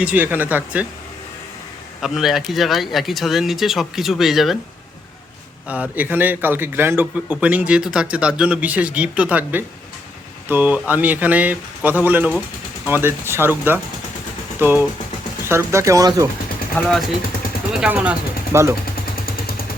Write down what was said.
কিছু এখানে থাকছে। আপনারা একই জায়গায় একই ছাদের নিচে সব কিছু পেয়ে যাবেন। আর এখানে কালকে গ্র্যান্ড ওপেনিং যেহেতু থাকছে, তার জন্য বিশেষ গিফটও থাকবে। তো আমি এখানে কথা বলে নেব আমাদের শাহরুখ দা। তো শাহরুখ দা, কেমন আছো? ভালো আছি, তুমি কেমন আছো? ভালো।